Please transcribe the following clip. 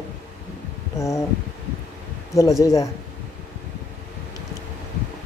Đó. Rất là dễ dàng.